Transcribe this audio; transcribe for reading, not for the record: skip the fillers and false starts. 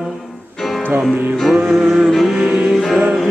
Tell me worries.